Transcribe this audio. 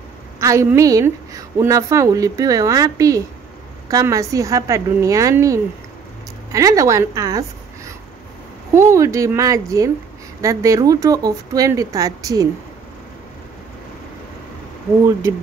I mean, unafaa ulipiwe wapi kama si hapa duniani? Another one asks, who would imagine that the Ruto of 2013 would